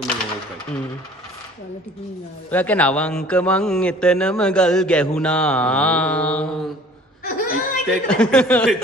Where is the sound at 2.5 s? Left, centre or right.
Centre.